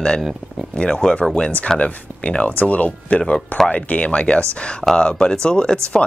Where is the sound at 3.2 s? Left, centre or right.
Centre.